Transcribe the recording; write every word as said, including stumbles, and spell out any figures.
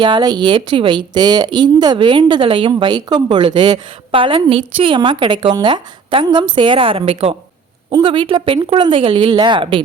ஏற்றி வைத்து இந்த வேண்டுதலையும் வைக்கும் பொழுது பலன் நிச்சயமாக கிடைக்குங்க. தங்கம் சேர ஆரம்பிக்கும். உங்கள் வீட்டில் பெண் குழந்தைகள் இல்லை அப்படின்னு.